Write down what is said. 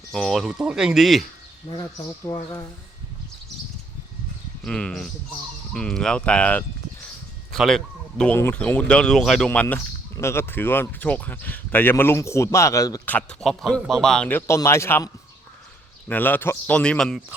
โอ้ถูกต้องก็ยังดี มันก็สองตัวก็ อืม 10 บาท อืมแล้วแต่เขาเรียกดวงเดี๋ยวดวงใครดวงมันนะแล้วก็ถือว่าโชค แต่อย่ามาลุมขูดมากอะขัดพอบางๆเดี๋ยวต้นไม้ช้ำเนี่ยแล้วต้นนี้มัน